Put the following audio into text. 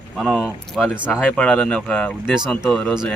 మనం వాళ్ళకి సహాయపడాలనే ఒక ఉద్దేశంతో ఈరోజు.